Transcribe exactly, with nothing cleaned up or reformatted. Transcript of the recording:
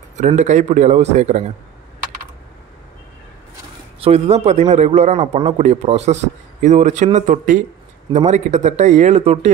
ரெண்டு கைப்பிடி அளவு சேர்க்குறேங்க. ஸோ இதுதான் பார்த்திங்கன்னா ரெகுலராக நான் பண்ணக்கூடிய ப்ராசஸ். இது ஒரு சின்ன தொட்டி. இந்த மாதிரி கிட்டத்தட்ட ஏழு தொட்டி.